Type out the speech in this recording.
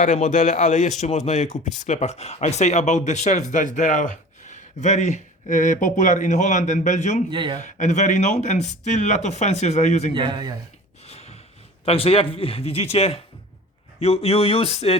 Modele, ale jeszcze można je kupić w sklepach. I say about the shelves that they are very popular in Holland and Belgium and very known and still lot of fanciers are using them. Także jak widzicie, you use.